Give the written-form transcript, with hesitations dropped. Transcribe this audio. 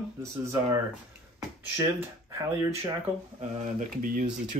This is our shivved halyard shackle that can be used the two